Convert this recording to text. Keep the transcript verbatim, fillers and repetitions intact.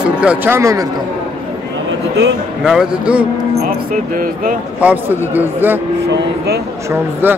Сурка чанд номертон? наваду ду наваду ду ҳафтсаду дувоздаҳ ҳафтсаду дувоздаҳ шонздаҳ шонздаҳ.